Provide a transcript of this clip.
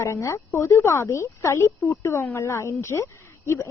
பொதுவாகவே சளி பூட்டுவங்களாம் என்று.